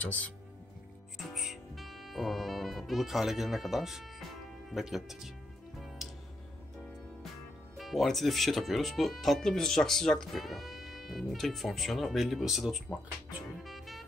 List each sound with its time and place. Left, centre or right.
0.0 s speech: left
1.1 s music: centre
4.6 s speech: centre
6.0 s music: centre
7.7 s speech: centre
13.7 s music: centre